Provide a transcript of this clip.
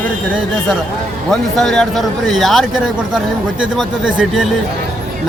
ಕೆರೆ ಇದೆ ಸರ್. 1,000 2,000 ರೂಪಾಯಿ ಯಾರು ಕೆರೆ ಕೊಡ್ತಾರೆ? ನಿಮ್ಗೆ ಗೊತ್ತಿದ್ದು ಮತ್ತದೆ ಸಿಟಿಯಲ್ಲಿ.